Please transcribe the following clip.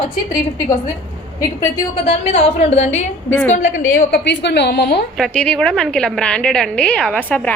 వచ్చి 350కి వస్తుంది. మీకు ప్రతి ఒక్క దాని మీద ఆఫర్ ఉంటుందండి. డిస్కౌంట్ లేకుండా ఏ ఒక్క పీస్ కూడా మేము అమ్మము. ప్రతిదీ కూడా మనకి ఇలా బ్రాండెడ్ అండి, అవాసా.